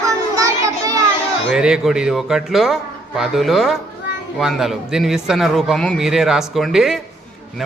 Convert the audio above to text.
Very good. ఇది ఒకట్లు, పదులు, వందలు. దీని విస్తరణ రూపము మీరే రాసుకోండి.